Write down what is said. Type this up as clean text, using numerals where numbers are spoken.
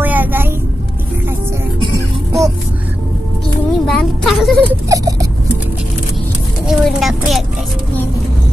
Ya guys, dikasih lampu. Ini bantal. Ini bundaku ya guys. Ini.